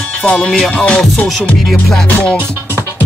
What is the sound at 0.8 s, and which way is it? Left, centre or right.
Music, centre.